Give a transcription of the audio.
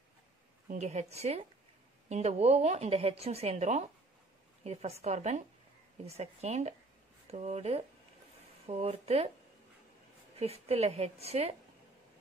இங்கே ஹெச், இந்த ஓவும் இந்த ஹெச்சும் சேர்ந்துரும். இது ஃபஸ்ட் கார்பன், இது second, third, fourth, ஃபிஃப்த்தில் H.